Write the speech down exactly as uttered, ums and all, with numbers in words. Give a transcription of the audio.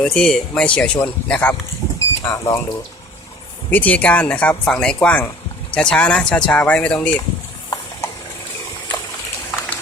ดยที่ไม่เฉี่ยวชนนะครับ อาลองดู วิธีการนะครับ ฝั่งไหนกว้าง ช้าๆนะช้าๆไว้ไม่ต้องรีบ